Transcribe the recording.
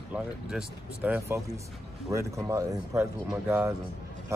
Like, just staying focused, ready to come out and practice with my guys and